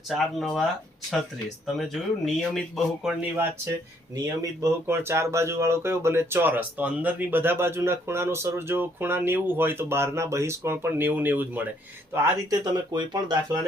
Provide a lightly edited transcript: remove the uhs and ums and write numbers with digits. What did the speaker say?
4 નવા 36. તમે જોયું, નિયમિત બહુકોણની વાત છે. નિયમિત બહુકોણ ચાર બાજુ વાળો કયો બને? ચોરસ. તો અંદરની બધા બાજુના ખૂણાનો સરવાળો, જો ખૂણા 90 હોય તો બહારના બહિષ્કોણ પણ 90 90 જ મળે. તો આ રીતે તમે કોઈ પણ દાખલાને.